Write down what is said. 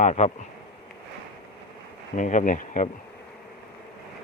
ากครับ นี่ครับเนี่ยครับ